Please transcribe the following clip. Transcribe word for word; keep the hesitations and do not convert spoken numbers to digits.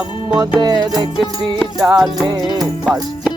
মোদের একটি ডালে পাঁচটি।